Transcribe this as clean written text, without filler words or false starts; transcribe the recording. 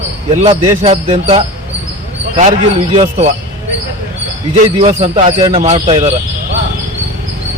ಎಲ್ಲ ದೇಶಾದ್ಯಂತ ಕಾರ್ಗಿಲ್ ವಿಜಯೋತ್ಸವ, ವಿಜಯ್ ದಿವಸ್ ಅಂತ ಆಚರಣೆ ಮಾಡ್ತಾ ಇದ್ದಾರೆ.